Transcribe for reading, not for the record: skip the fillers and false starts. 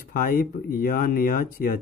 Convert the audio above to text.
5 NH H।